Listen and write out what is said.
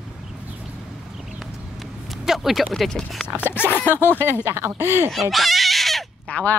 Trời trời trời, sao sao sao sao sao.